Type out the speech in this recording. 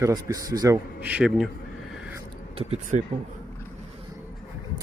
Раз взяв щебню, то підсипав.